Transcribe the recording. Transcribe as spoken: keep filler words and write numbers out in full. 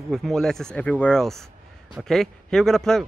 with more lettuce everywhere else. Okay, here we're gonna plant.